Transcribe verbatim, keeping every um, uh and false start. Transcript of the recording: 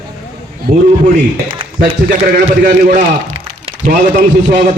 బూరుగుపూడి సత్యచక్ర గణపతి గారిని కూడా స్వాగతం, సుస్వాగతం.